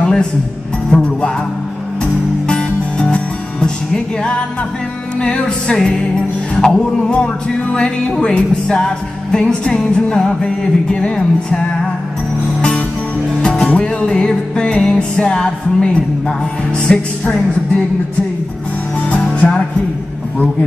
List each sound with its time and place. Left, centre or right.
0.0 s music: centre
2.4 s music: centre
13.3 s music: centre